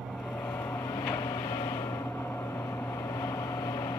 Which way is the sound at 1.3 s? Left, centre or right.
Left.